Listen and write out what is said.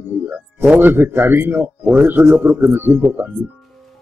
Muy grande. Todo ese cariño, por eso yo creo que me siento tan bien.